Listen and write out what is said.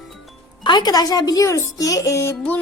Arkadaşlar, biliyoruz ki bu